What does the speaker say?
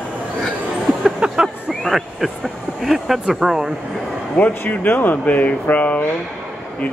Sorry, that's wrong. What you doing, big frog? You